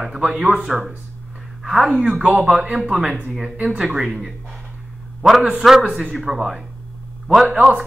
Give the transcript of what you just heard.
About your service. How do you go about implementing it, integrating it? What are the services you provide? What else